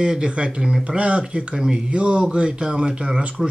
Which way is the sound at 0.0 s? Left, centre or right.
Centre.